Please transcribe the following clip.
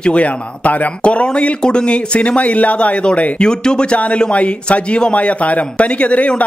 ാണ് താരം. കൊറോണയിൽ കുടുങ്ങി സിനിമ ഇല്ലാതായതോടെ യൂട്യൂബ് ചാനലുമായി സജീവമായ താരം തനിക്കെതിരെയുണ്ടായ